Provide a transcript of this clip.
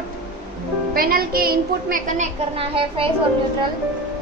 Panel के input में connect करना है फेज और न्यूट्रल।